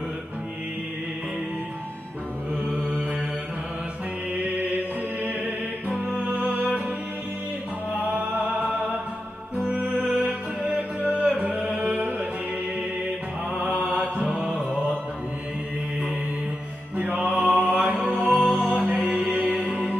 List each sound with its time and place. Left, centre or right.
5.2 s music: right
8.4 s music: centre
11.0 s music: left
11.2 s music: right
13.6 s mantra: right
14.2 s mantra: centre
16.9 s music: right